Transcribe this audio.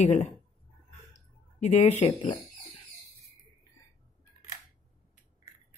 இதே ஷேப்பில்.